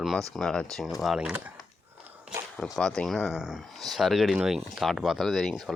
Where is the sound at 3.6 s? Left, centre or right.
Centre.